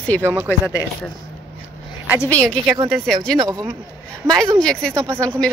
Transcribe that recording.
Possível uma coisa dessa. Adivinha o que que aconteceu? De novo, mais um dia que vocês estão passando comigo.